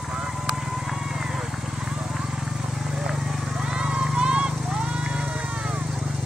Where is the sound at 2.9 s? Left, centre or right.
Centre.